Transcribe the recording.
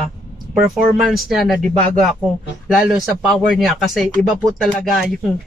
performance niya na dibago ako, lalo sa power niya, kasi iba po talaga yung